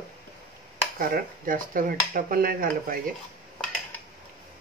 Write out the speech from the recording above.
कारण जास्त घट्ट पण नाही झालं पाहिजे.